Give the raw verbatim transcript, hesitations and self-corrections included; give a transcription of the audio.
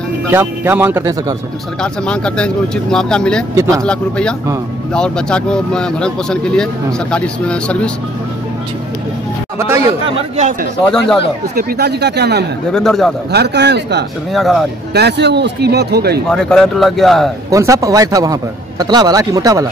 क्या क्या मांग करते हैं सरकार से? सरकार से मांग करते हैं कि उचित मुआवजा मिले, कितना? पाँच लाख रुपया। हाँ। और बच्चा को भरण पोषण के लिए हाँ। सरकारी सर्विस। बताइए। मर गया है। साजन यादव। उसके पिताजी का क्या नाम है? देवेंद्र यादव। घर कहाँ है उसका? सिरनिया घरारी। कैसे वो उसकी मौत हो गई? माने करंट लग गया है। कौन सा वायर था वहाँ पर, पतला वाला कि मोटा वाला?